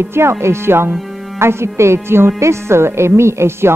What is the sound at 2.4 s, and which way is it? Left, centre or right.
Speech, right.